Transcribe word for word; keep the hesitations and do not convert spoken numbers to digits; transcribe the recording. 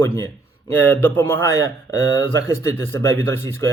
Е, Допомагає е, захистити себе від російської.